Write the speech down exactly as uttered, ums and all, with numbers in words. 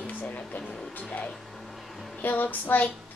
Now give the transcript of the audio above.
He's in a good mood today. He looks like